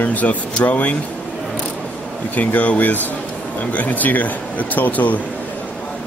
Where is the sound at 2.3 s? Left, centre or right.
Left.